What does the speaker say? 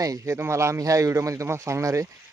नाही, हे तुम्हाला आम्ही ह्या व्हिडिओमध्ये तुम्हाला सांगणार आहे.